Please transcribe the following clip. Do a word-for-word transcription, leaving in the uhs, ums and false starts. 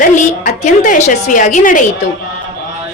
ಅತ್ಯಂತ ಯಶಸ್ವಿಯಾಗಿ ನಡೆಯಿತು.